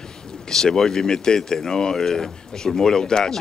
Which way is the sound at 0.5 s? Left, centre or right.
Centre.